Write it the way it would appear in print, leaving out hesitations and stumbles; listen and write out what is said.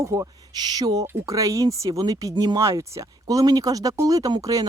Що українці, вони піднімаються. Коли мені кажуть, да коли там Україна